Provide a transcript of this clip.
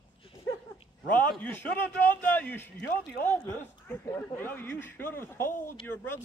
Rob, you should have done that. You're the oldest. You know, you should have told your brothers.